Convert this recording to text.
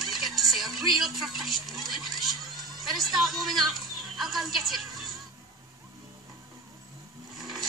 We get to see a real professional in action. Better start warming up. I'll go and get it.